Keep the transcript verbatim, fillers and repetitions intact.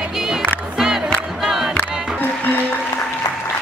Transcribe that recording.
Serhildane.